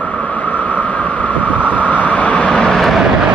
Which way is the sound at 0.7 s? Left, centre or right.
Left.